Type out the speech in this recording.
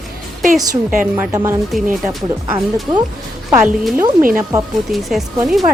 Taste ఉంటాయి అన్నమాట మనం తినేటప్పుడు. అందుకు పల్లీలు మినపప్పు తీసేసుకొని.